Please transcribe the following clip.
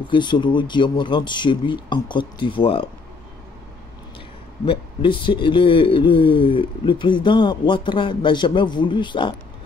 Que Soro Guillaume rentre chez lui en Côte d'Ivoire. Mais le président Ouattara n'a jamais voulu ça.